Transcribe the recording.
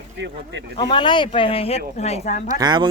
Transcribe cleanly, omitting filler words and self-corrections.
เอามาไล่ไปให้เฮ็ดให้3,000 หาเบิ่ง